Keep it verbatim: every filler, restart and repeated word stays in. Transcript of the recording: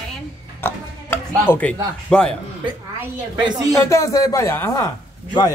Ok, vaya. Pues sí. Entonces, vaya, ajá. Vaya.